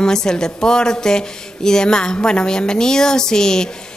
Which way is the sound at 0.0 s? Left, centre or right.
Centre.